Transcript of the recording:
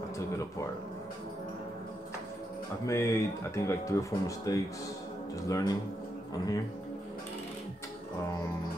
I took it apart. I've made, I think, like 3 or 4 mistakes just learning on here.